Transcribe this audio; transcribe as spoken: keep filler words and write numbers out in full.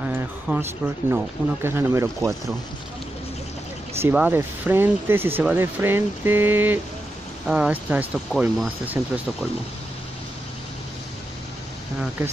Eh, Hornsberg, no, uno que es la número cuatro. Si va de frente, si se va de frente hasta Estocolmo, hasta el centro de Estocolmo. Ah, ¿qué?